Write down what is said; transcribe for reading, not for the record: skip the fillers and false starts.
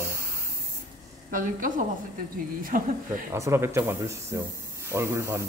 나중에 껴서 봤을 때 되게 이상한. 그 아수라 백작 만들 수 있어요. 얼굴 반.